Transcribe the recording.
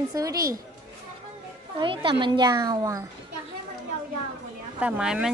ซื้อดิ เฮ้ย แต่มันยาวอ่ะ อยากให้มันยาวๆกว่านี้ แต่ไม้มัน